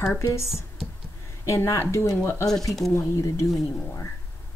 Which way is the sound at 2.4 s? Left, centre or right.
Centre.